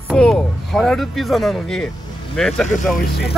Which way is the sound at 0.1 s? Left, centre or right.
Centre.